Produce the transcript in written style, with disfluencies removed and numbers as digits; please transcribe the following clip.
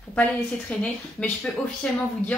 Pour pas les laisser traîner. Mais je peux officiellement vous dire